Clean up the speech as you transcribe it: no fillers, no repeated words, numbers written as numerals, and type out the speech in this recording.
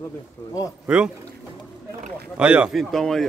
Viu? Aí, ó. Vintão aí.